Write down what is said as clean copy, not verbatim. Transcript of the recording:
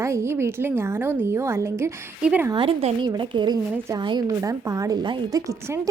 ഈ വീട്ടിൽ ഞാനോ നീയോ അല്ലെങ്കിൽ ഇവരാരും തന്നെ ഇവിടെ കയറി ഇങ്ങനെ ചായ ഒന്നും ഇടാൻ പാടില്ല. ഇത് കിച്ചണിന്റെ.